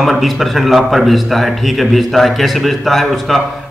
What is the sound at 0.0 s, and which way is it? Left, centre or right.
Speech, centre.